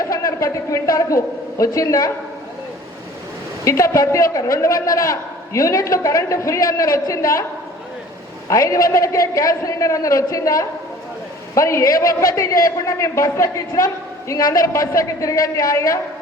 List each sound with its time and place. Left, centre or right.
0.1 s a man's voice: left
3.6 s a man's voice: left
8.4 s a man's voice: left